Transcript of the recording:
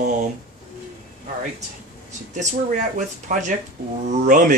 Alright, so that's where we're at with Project Rummy.